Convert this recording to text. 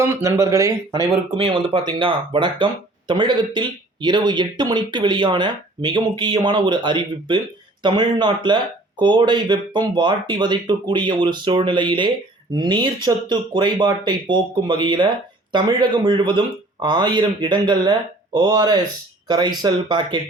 நண்பர்களே, அனைவருக்குமே வந்து பார்த்தீங்கன்னா வணக்கம். தமிழகத்தில் இரவு 8 மணிக்கு வெளியான மிக முக்கியமான ஒரு அறிவிப்பு. தமிழ்நாட்டில் கோடை வெப்பம் வாட்டி வதைக்கக்கூடிய ஒரு சூழ்நிலையிலே நீர்ச்சத்து குறைபாட்டை போக்கும் வகையில தமிழகம் முழுவதும் 1000 இடங்கள்ல ORS கரைசல் பாக்கெட்.